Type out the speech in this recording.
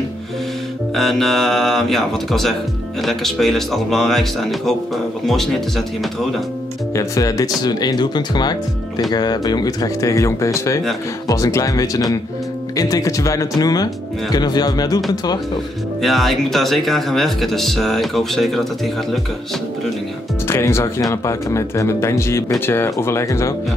En ja, wat ik al zeg, lekker spelen is het allerbelangrijkste. En ik hoop wat moois neer te zetten hier met Roda. Je hebt dit seizoen 1 doelpunt gemaakt bij Jong Utrecht tegen Jong PSV. Ja, was een klein beetje een intikkertje bijna te noemen. Ja. Kunnen we van jou meer doelpunten verwachten? Of? Ja, ik moet daar zeker aan gaan werken. Dus ik hoop zeker dat dat hier gaat lukken. Dat is de bedoeling, ja. De training zag ik je nou een paar keer met Benji een beetje overleggen en zo. Ja.